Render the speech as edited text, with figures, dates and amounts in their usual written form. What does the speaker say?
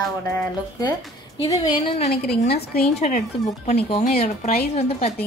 லுக்கு. இது வேணும்னு நினைக்கிறீங்கன்னா ஸ்க்ரீன்ஷாட் எடுத்து புக் பண்ணிக்கோங்க. இதோட ப்ரைஸ் வந்து பார்த்தீங்கன்னா.